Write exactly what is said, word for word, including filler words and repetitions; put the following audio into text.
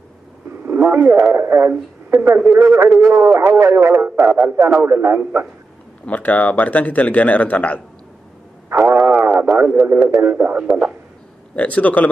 Maya, dib haddii loo celiyo waxa waaye waa la baaritaan u dhanaa. Marka baaritaanka intaan la gaarinay arrintan dhacday. Ha, baarinta la. Sidoo kale.